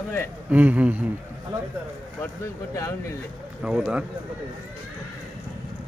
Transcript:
ಹ್ಞೂ ಹ್ಞೂ ಹ್ಞೂ ಹೌದಾ?